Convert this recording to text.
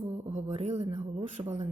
Говорили, наголошували.